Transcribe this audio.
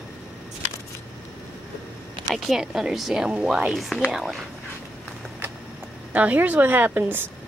I can't understand why he's yelling. Now here's what happens.